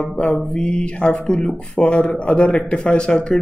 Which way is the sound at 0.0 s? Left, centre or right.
Left.